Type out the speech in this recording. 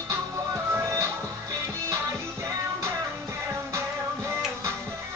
Baby, are you down, down, down, down, down?